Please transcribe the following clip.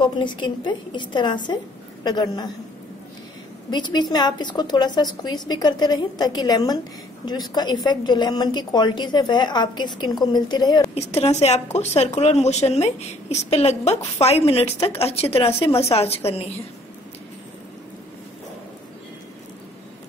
अपनी स्किन पे इस तरह से रगड़ना है। बीच बीच में आप इसको थोड़ा सा स्क्वीज भी करते रहें ताकि लेमन जूस का इफेक्ट, जो लेमन की क्वालिटीज है, वह आपकी स्किन को मिलती रहे। और इस तरह से आपको सर्कुलर मोशन में इस पे लगभग 5 मिनट्स तक अच्छी तरह से मसाज करनी है।